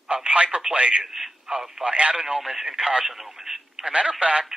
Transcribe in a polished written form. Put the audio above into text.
Of hyperplasias, of adenomas and carcinomas. As a matter of fact,